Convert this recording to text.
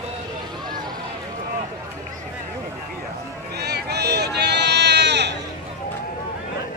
Vergogna!